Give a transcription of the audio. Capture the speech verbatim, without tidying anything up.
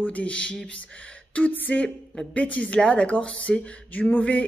Des chips, toutes ces bêtises-là, d'accord, c'est du mauvais.